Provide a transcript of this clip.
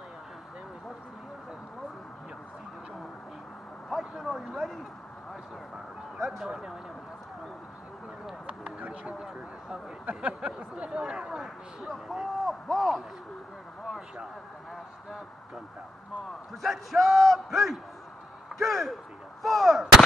Then we Pikeman, are you ready? Excellent. No, I know. When you shoot the trigger, it Full march. connects with the shot, gunpowder. Present your peace. Give fire.